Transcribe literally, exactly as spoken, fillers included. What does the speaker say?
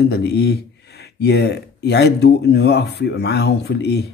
اللي إيه ي- يعدوا انه يقف يبقى معاهم في الايه.